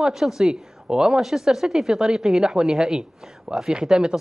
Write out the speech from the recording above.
وتشيلسي ومانشستر سيتي في طريقه نحو النهائي. وفي ختام.